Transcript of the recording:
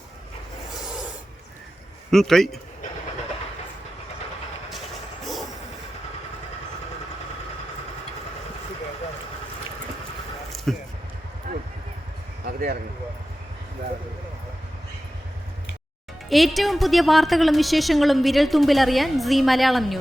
കൈ. ഏറ്റവും പുതിയ വാർത്തകളും വിശേഷങ്ങളും വിരൽ തുമ്പിലറിയാൻ സീ മലയാളം ന്യൂസ്.